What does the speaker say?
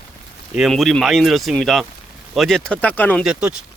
예, 물이 많이 늘었습니다. 어제 터 닦아 놓은데 또.